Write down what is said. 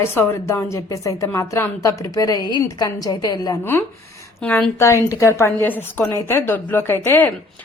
Voice over ఇద్దామని చెప్పేసి అయితే మాత్రం అంతా ప్రిపేర్ అయ్యి ఇంటికాడ నుంచి అయితే వెళ్ళాను. అంతా ఇంటికాడ పని చేసేసుకొని అయితే దొడ్లోకి అయితే.